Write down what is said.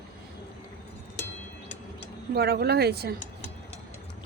বড়াগুলো হয়েছে।